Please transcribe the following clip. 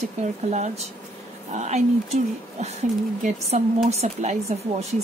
Sticker collage. I need to get some more supplies of washi.